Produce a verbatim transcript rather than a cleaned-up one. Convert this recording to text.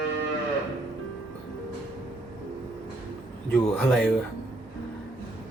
อยู่อะไร